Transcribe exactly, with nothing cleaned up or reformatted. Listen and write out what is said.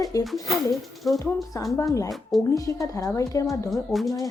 একুশ সালে প্রথম সান বাংলায় অগ্নিশিখা ধারাবাহিকের মাধ্যমে অভিনয়ে।